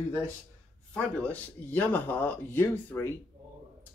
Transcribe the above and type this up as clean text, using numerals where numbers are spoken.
This fabulous Yamaha U3.